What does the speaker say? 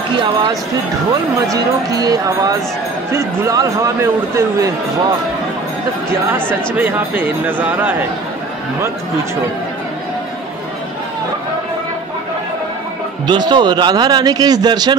की आवाज़, फिर ढोल मजीरों की ये आवाज़, फिर गुलाल हवा में उड़ते हुए, वाह, मतलब क्या सच में यहाँ पे नज़ारा है, मत पूछो। दोस्तों राधा रानी के इस दर्शन